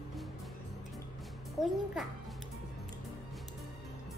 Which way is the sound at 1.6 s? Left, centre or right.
Centre.